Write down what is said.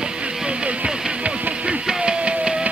Fucking.